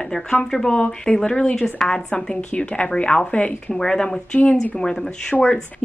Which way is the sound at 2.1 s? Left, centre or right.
Left.